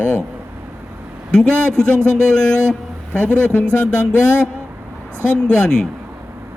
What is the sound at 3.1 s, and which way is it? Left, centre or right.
Speech, centre.